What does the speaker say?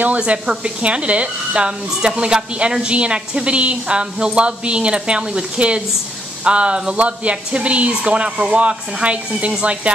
Is a perfect candidate. He's definitely got the energy and activity. He'll love being in a family with kids. Love the activities, going out for walks and hikes and things like that.